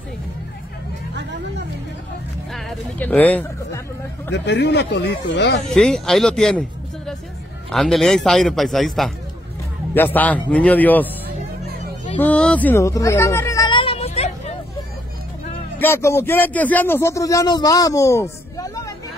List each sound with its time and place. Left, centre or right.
2.5 s speech: centre
4.3 s speech: left
5.7 s a man's voice: centre
7.7 s a man's voice: centre
12.2 s a sound: centre; by 14.3 s left
15.8 s a man's voice: centre